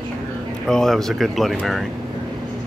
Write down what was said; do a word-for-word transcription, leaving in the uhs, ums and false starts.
Oh, that was a good Bloody Mary.